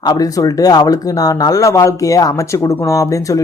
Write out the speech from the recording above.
அப்படின்னு சொல்லிட்டு அவளுக்கு நான் நல்ல வாழ்க்கையை அமைச்சு கொடுக்கணும் அப்படின்னு சொல்லி.